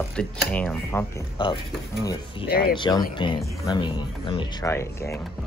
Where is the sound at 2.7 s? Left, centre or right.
Centre.